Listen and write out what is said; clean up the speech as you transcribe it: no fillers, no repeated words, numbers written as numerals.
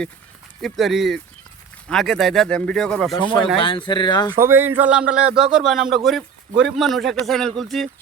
ইফতারি আগে তাই দেন, ভিডিও করবার সময় নাই। সবাই ইনশাল্লাহ আমরা দোয়া করবেন, আমরা গরিব গরিব মানুষ, একটা চ্যানেল খুলছি।